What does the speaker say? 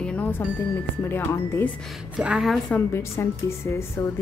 Something mixed media on this. So I have some bits and pieces. So